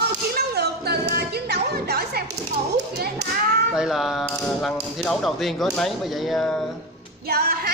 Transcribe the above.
Chiến đấu ngược từ chiến đấu đổi sang phòng thủ ghê ta. Đây là lần thi đấu đầu tiên của anh ấy, bởi vậy giờ.